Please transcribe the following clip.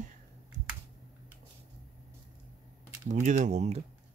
문제되는 거 없는데?